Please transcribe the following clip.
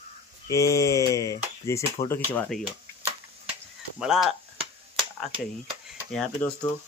ए जैसे फोटो खिंचवा रही हो, बड़ा आ कहीं। यहाँ पे दोस्तों।